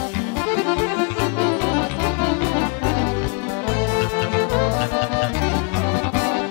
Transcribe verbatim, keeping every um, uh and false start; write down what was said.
(no speech)